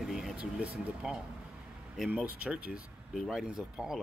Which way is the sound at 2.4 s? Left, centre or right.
Right.